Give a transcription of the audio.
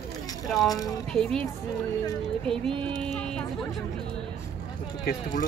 그럼 베이비즈 준비. 게스트 불러.